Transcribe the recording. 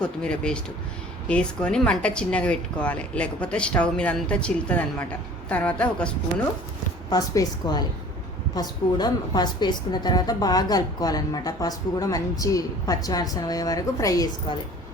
కొత్తిమీర పేస్ట్ వేసుకొని మంట చిన్నగా పెట్టుకోవాలి, లేకపోతే స్టవ్ మీద అంతా చిల్లుతుంది అనమాట. తర్వాత ఒక స్పూను పసుపు వేసుకోవాలి. పసుపు వేసుకున్న తర్వాత బాగా కలుపుకోవాలన్నమాట. పసుపు కూడా మంచి పచ్చివాసన పోయే వరకు ఫ్రై చేసుకోవాలి.